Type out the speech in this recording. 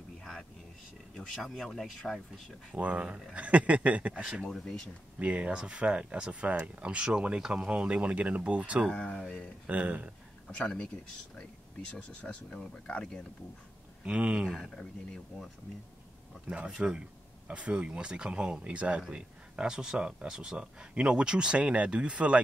Be happy and shit. Yo, shout me out next track for sure. Word. Yeah, that shit motivation. Yeah, that's a fact. That's a fact. I'm sure when they come home, they want to get in the booth too. Yeah. Yeah. I'm trying to make it like be so successful now, but gotta get in the booth. They have everything they want from me. Nah, I feel you. I feel you. Once they come home, exactly. That's what's up. That's what's up. You know, what you saying that, do you feel like